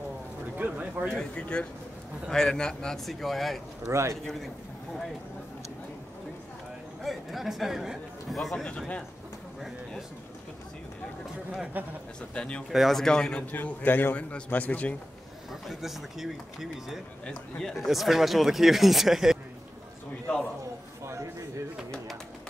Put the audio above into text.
Pretty good, mate. How are you? Yeah, good, good. I had a Nazi guy, eh? Right. Check everything. Hey, Tux, hey, man. Welcome to Japan. Yeah. Awesome. Good to see you. Yeah, good trip, mate. It's a Daniel. Hey, how's it going? Daniel, nice meeting you. This is the Kiwis, yeah? Yeah. It's pretty much all the Kiwis. 终于到了。